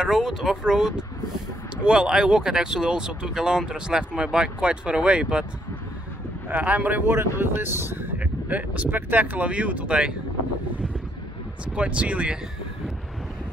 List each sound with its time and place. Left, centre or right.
0.0 s speech: centre
6.6 s speech: right
7.1 s speech: right
8.2 s speech: right
11.6 s speech: centre